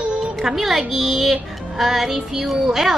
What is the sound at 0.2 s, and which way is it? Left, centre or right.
A woman's voice, centre.